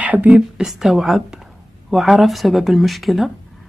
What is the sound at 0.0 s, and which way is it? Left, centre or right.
Speech, right.